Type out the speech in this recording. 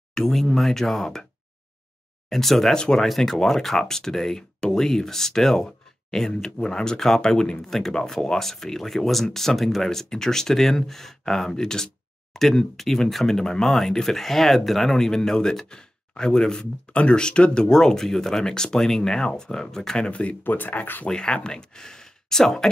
doing my job. And so that's what I think a lot of cops today believe still. And when I was a cop, I wouldn't even think about philosophy. Like, it wasn't something that I was interested in. It just didn't even come into my mind. If it had, then I don't even know that I would have understood the worldview that I'm explaining now, the kind of what's actually happening. So I